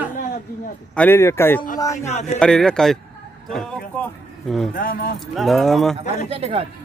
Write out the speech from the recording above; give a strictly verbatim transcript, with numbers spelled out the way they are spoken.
Aleeli akkaa'e. Areeri akkaa'e. Tokko. Lama.